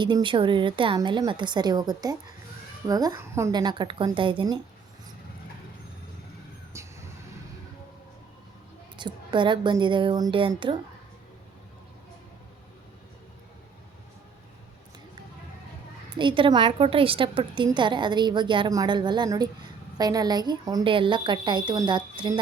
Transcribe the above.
ನಿಮಿಷ ಉರಿಯುತ್ತೆ, ಆಮೇಲೆ ಮತ್ತೆ ಸರಿ ಹೋಗುತ್ತೆ. ಇವಾಗ ಉಂಡೆನ ಕಟ್ಕೊತಾ ಇದ್ದೀನಿ. ಸೂಪರಾಗಿ ಬಂದಿದ್ದಾವೆ ಉಂಡೆ ಅಂತೂ. ಈ ಥರ ಮಾಡಿಕೊಟ್ರೆ ಇಷ್ಟಪಟ್ಟು ತಿಂತಾರೆ, ಆದರೆ ಇವಾಗ ಯಾರು ಮಾಡಲ್ವಲ್ಲ ನೋಡಿ. ಫೈನಲಾಗಿ ಉಂಡೆ ಎಲ್ಲ ಕಟ್ಟಾಯಿತು. ಒಂದು 10ರಿಂದ